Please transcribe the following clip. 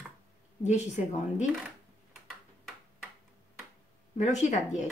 10 secondi, velocità 10.